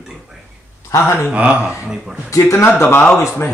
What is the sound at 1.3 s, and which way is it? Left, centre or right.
Speech, right.